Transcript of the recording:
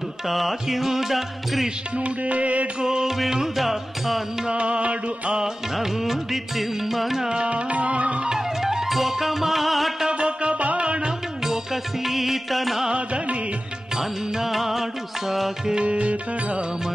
తాకింద కృష్ణుడే గోవింద అన్నాడు ఆ నంది తిమ్మనా. ఒక మాట ఒక బాణము ఒక సీతనాదని అన్నాడు సాకేత రామ.